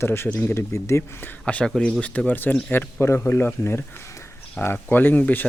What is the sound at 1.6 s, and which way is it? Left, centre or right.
Speech, centre.